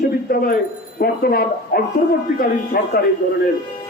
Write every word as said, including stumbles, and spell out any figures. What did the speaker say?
বিশ্ববিদ্যালয়ে বর্তমান অন্তর্বর্তীকালীন সরকার এই ধরনের।